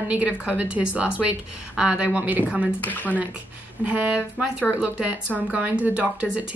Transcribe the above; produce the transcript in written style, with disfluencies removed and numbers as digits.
Negative COVID test last week. They want me to come into the clinic and have my throat looked at, so I'm going to the doctor's at